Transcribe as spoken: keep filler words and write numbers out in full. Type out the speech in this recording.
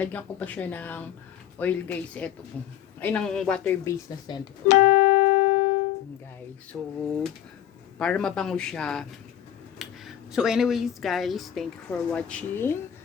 Lagyan ko pa siya ng oil, guys. Eto po. Ay, ng water-based na scent. Guys. So, para mabango siya. So, anyways, guys, thank you for watching.